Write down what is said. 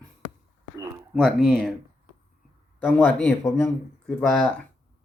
อืม งวดนี้ตั้งงวดนี้ผมยังคิดว่า